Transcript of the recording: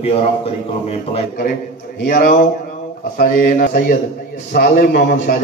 Bureau of curriculum ۾ employ ڪري. هينئر آئون اسان جي هن سيد صالح محمد شاهه.